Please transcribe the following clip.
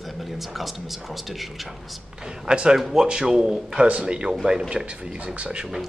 Their millions of customers across digital channels. And so what's personally your main objective for using social media?